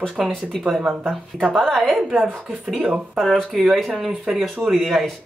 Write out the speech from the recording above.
Pues con ese tipo de manta. Y tapada, ¿eh? En plan, uf, qué frío. Para los que viváis en el hemisferio sur y digáis,